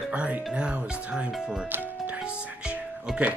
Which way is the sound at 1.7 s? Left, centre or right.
Right.